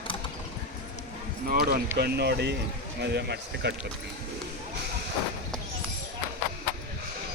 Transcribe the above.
ನೋಡು, ಒಂದು ಕಣ್ಣು ನೋಡಿ ಮದುವೆ ಮಾಡಿಸಿ ಕಟ್ಕೊತೀನಿ.